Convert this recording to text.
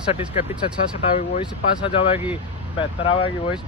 इसके पीछे 66 आवेगी वो इस पास आ जाएगी, 72 आवेगी वो इस।